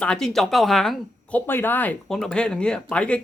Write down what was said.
ตาจิ้งจอกเก้าหางคบไม่ได้คนประเภทอย่างเงี้ยไป